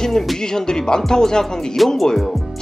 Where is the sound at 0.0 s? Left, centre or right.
Centre.